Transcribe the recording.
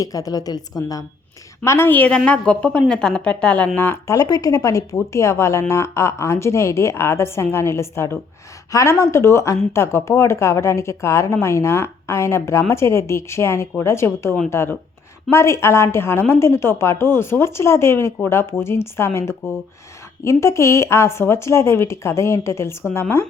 ఈ కథలో తెలుసుకుందాం. మనం ఏదన్నా గొప్ప పనిని తలపెట్టాలన్నా, తలపెట్టిన పని పూర్తి అవ్వాలన్నా ఆ ఆంజనేయుడే ఆదర్శంగా నిలుస్తాడు. హనుమంతుడు అంత గొప్పవాడు కావడానికి కారణమైన ఆయన బ్రహ్మచర్య దీక్ష అని కూడా చెబుతూ ఉంటారు. మరి అలాంటి హనుమంతునితో పాటు సువర్చలాదేవిని కూడా పూజిస్తామెందుకు? ఇంతకీ ఆ సువర్చలాదేవిటి కథ ఏంటో తెలుసుకుందామా?